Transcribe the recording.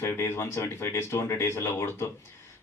Days, 175 days, 200 days ಎಲ್ಲ ಓಡ್ತು.